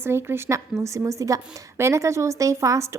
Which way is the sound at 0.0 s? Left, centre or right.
Right.